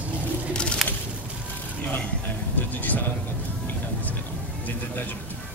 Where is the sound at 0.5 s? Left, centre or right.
Centre.